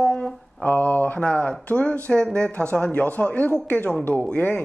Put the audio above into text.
하나, 둘, 셋, 넷, 다섯, 한 여섯, 일곱 개 정도의.